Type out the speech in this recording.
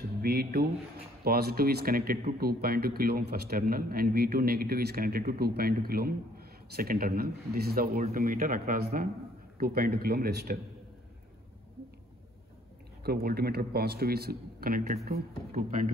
V2 positive is connected to 2.2 kilo ohm first terminal and V2 negative is connected to 2.2 kilo ohm second terminal. This is the voltmeter across the 2.2 kilo ohm resistor. So voltmeter positive is connected to 2.2.